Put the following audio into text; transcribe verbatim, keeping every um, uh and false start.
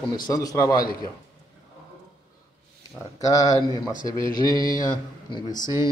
Começando os trabalhos aqui, ó. A carne, uma cervejinha, linguicinha.